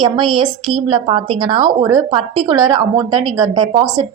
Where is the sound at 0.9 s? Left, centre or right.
Centre.